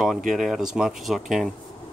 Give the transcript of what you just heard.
Try and get out as much as I can.